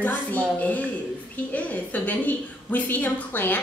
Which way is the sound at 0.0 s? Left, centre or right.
Left.